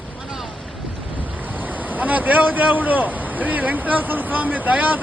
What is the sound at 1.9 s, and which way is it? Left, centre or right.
A man's voice, right.